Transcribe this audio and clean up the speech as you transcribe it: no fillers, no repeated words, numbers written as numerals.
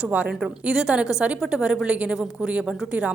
என்றும் இது தனக்கு சரிப்பட்டு வரவில்லை எனவும் கூறிய பண்ருட்டி.